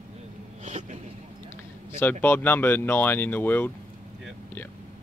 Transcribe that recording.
So Bob, number 9 in the world. Yep. Yep.